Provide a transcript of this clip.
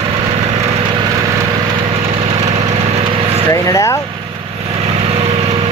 Straighten it out.